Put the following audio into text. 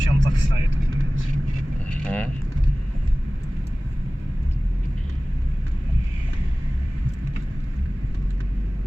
Miesiącach wstaje tak mniej więcej. Mhm.